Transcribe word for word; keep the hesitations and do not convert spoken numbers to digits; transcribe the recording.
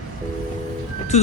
To